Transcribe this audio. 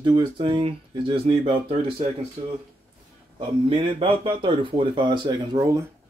Do its thing. It just need about 30 seconds to a minute, about 30 45 seconds rolling.